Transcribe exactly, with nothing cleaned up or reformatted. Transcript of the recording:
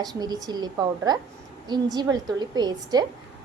Kashmiri chilli powder, ഇഞ്ചി വെളുത്തുള്ളി paste.